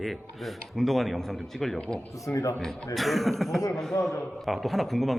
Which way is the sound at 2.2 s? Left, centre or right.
Left.